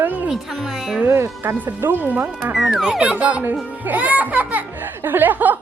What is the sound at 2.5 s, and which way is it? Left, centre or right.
Speech, centre.